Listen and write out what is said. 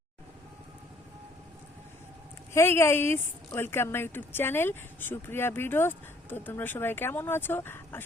Hey guys, welcome my YouTube channel Supriya videos. তো তোমরা সবাই কেমন আছো?